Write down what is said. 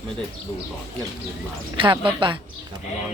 ไม่ได้ดูต่อเที่ยงคืนมา ครับป้าป่า กลับมานอน